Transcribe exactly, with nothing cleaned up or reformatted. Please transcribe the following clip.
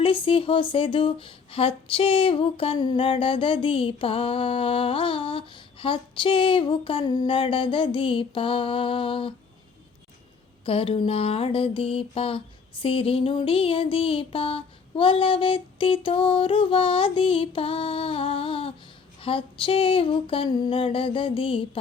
ಉಳಿಸಿ ಹೊಸೆದು ಹಚ್ಚೇವು ಕನ್ನಡದ ದೀಪ, ಹಚ್ಚೇವು ಕನ್ನಡದ ದೀಪ. ಕರುನಾಡ ದೀಪ, ಸಿರಿನುಡಿಯ ದೀಪ, ಒಲವೆತ್ತಿ ತೋರುವ ದೀಪ, ಹಚ್ಚೇವು ಕನ್ನಡದ ದೀಪ.